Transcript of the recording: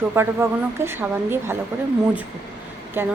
Sofa টোফাগুলোকে সাবান দিয়ে ভালো করে মুছবো, কেন।